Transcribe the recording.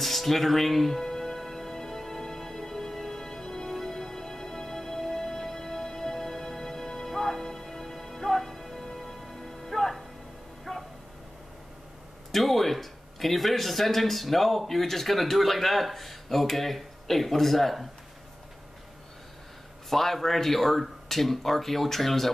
Slithering. Do it! Can you finish the sentence? No? You're just gonna do it like that? Okay. Hey, what is that? 5 Randy Orton RKO trailers at